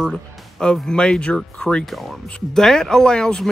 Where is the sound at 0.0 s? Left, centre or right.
Centre.